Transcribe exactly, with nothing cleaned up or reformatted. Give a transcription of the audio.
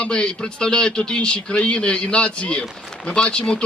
І представляють тут інші країни і нації. Ми бачимо тут.